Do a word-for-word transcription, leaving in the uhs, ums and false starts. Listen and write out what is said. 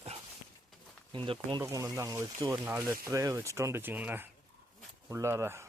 இந்த கூண்டை கொண்டு வந்து அங்கே வச்சு ஒரு நாலு ட்ரே வச்சுட்டோன்னு வச்சுக்கோங்களேன் உள்ளார.